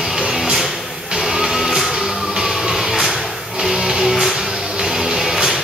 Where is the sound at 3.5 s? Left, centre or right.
Centre.